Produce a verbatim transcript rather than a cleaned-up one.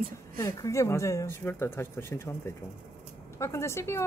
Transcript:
네, 그게 문제예요. 아, 십이월 달 다시 또 신청하면 되죠. 아, 근데 십이월.